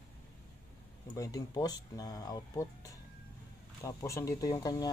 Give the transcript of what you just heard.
Yung binding post na output. Tapos andito yung kanya.